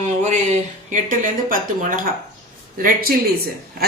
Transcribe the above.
ஒரு 8லேருந்து 10 மிளகா, red chillies.